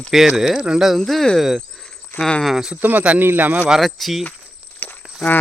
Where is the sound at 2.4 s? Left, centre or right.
Centre.